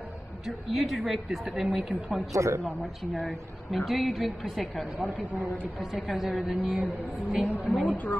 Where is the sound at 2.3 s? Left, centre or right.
Right.